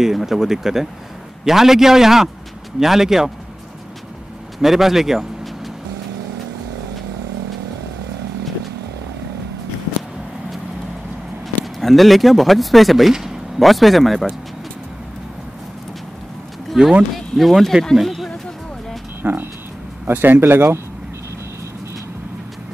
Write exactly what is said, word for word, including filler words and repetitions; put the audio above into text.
मतलब वो दिक्कत है। यहाँ लेके आओ, यहाँ यहाँ लेके आओ, मेरे पास लेके आओ, अंदर लेके आओ। बहुत स्पेस है भाई, बहुत स्पेस है हमारे पास। You won't you won't hit me. हाँ, और स्टैंड पे लगाओ।